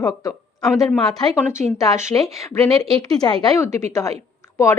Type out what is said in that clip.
বিভক্ত। আমাদের মাথায় কোনো চিন্তা আসলে ব্রেনের একটি জায়গায় উদ্দীপিত হয়। পরে।